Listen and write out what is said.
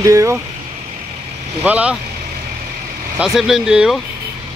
Yo. Voilà. Ça c'est blindé yo.